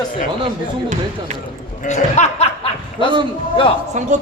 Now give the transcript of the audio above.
너는 무승부도 했잖아. 나는 야 3쿼터.